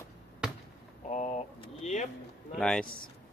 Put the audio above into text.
Oh, yep. Nice.